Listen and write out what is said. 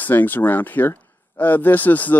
Things around here. This is the